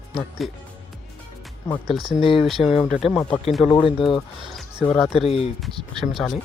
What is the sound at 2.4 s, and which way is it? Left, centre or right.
Speech, centre.